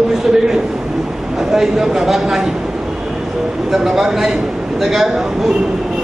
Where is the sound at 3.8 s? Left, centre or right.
Centre.